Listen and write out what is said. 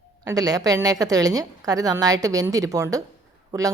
കണ്ടില്ലേ? അപ്പോൾ എണ്ണയൊക്കെ തെളിഞ്ഞ് കറി നന്നായിട്ട് വെന്തിരിപ്പുണ്ട്. ഉരുളൻ.